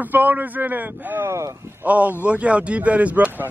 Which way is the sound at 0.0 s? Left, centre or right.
Right.